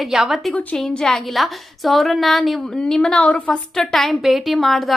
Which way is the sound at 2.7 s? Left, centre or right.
Centre.